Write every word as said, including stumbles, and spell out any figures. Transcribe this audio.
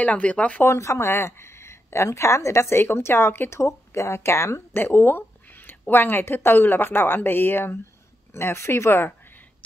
Làm việc qua phone không à. Anh khám thì bác sĩ cũng cho cái thuốc à, cảm để uống. Qua ngày thứ tư là bắt đầu anh bị uh, fever.